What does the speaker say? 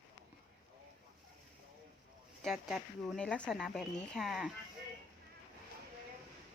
จะจัดอยู่ในลักษณะแบบนี้ค่ะ